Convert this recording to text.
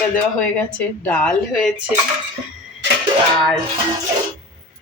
দেওয়া হয়ে গেছে, ডাল হয়েছে, আর।